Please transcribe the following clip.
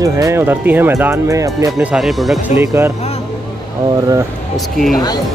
जो हैं उतरती हैं मैदान में अपने अपने सारे प्रोडक्ट्स लेकर और उसकी।